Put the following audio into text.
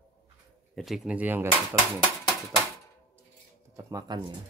Jadi kelinci yang nggak stres nih tetap makan ya.